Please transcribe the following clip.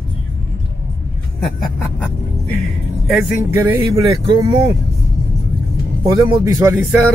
Es increíble cómo podemos visualizar.